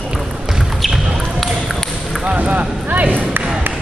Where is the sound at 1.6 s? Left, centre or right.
Centre.